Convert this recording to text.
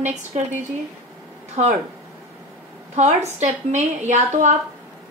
Next कर दीजिए। Third step में या तो आप